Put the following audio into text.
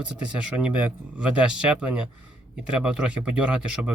Що ніби як веде зчеплення, і треба трохи подьоргати, щоб.